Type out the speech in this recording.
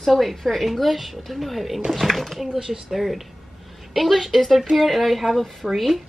So wait, for English, what time do I have English? I think English is third. English is third period and I have a free.